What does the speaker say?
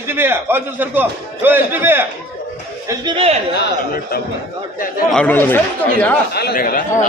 640. అంతే కదా.